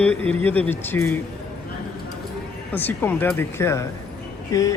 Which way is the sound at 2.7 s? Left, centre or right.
Centre.